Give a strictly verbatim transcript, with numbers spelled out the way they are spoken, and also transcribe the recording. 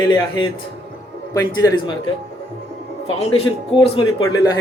आहेत पंचेचाळीस mark. Foundation कोर्समध्ये पडलेलं आहे.